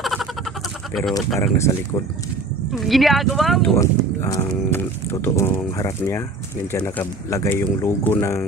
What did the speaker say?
Pero parang nasa likod. Ginagawa mo. Ito ang totoong harap niya. Nandiyan nakalagay yung logo ng